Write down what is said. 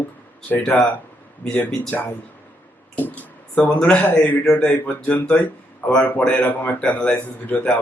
সেইটা বিজেপি চাই। সো বন্ধুরা, এই ভিডিওটা এই পর্যন্তই। আবার পরে এরকম একটা অ্যানালাইসিস ভিডিওতে।